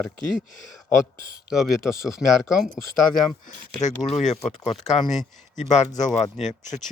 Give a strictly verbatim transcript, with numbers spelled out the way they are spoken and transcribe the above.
Robię to suwmiarką, ustawiam, reguluję podkładkami i bardzo ładnie przecinam.